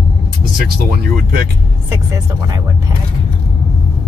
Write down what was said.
The 6 the one you would pick? 6 is the one I would pick.